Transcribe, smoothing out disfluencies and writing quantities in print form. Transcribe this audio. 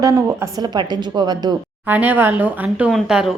నువ్వు అస్సలు పట్టించుకోవద్దు అనేవాళ్ళు అంటూ ఉంటారు.